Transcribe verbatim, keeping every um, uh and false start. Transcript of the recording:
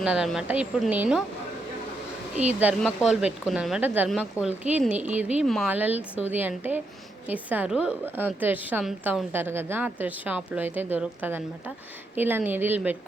అనమాట. ఇప్పుడు నేను ఈ ధర్మకోల్ పెట్టుకున్నాను అనమాట. ధర్మకోల్కి ఇవి మాలల్ సూది అంటే ఇస్తారు, థ్రెడ్స్ అమ్ముతూ ఉంటారు కదా, ఆ థ్రెడ్ షాప్లో అయితే దొరుకుతుంది అనమాట. ఇలా నీడిల్ పెట్టుకు.